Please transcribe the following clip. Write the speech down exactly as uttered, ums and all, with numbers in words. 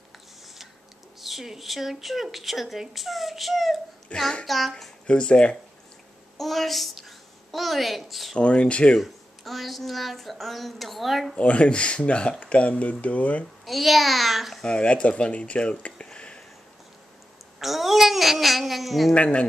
Choo choo choo choo choo choo. Knock knock. Who's there? Orange. Orange. Orange who? Orange knock on the door. Orange knocked on the door? Yeah. Oh, that's a funny joke. No, no, no, no, no. No, no,